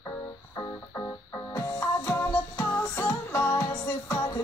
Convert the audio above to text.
I'd run 1,000 miles if I could.